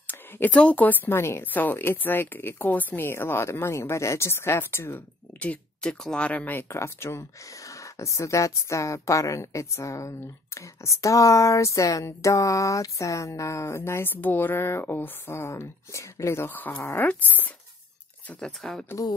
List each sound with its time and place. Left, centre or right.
0.0 s a sound: left
0.5 s speech: left
1.1 s speech: left
1.4 s speech: left
3.0 s speech: left
5.4 s speech: left
6.7 s speech: left
7.7 s a woman's voice: left
14.1 s speech: left
15.4 s speech: left
16.4 s speech: left
18.6 s speech: centre